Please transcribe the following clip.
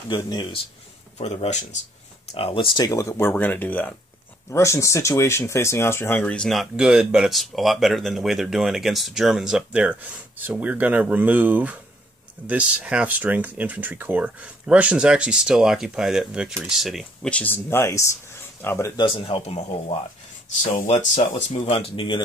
Good news for the Russians. Let's take a look at where we're going to do that. The Russian situation facing Austria-Hungary is not good, but it's a lot better than the way they're doing against the Germans up there. So we're going to remove this half-strength infantry corps. The Russians actually still occupy that victory city, which is nice, but it doesn't help them a whole lot. So let's move on to new units.